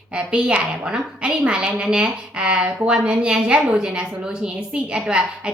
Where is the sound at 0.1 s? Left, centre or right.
Right.